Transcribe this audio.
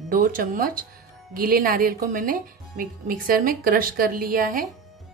2 चम्मच गीले नारियल को मैंने मिक्सर में क्रश कर लिया है।